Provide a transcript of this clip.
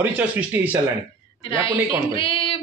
ପରିଚୟ ସୃଷ୍ଟି ହେଇସାରିଲାଣି, ୟାକୁ ନେଇ କ'ଣ କହିବେ?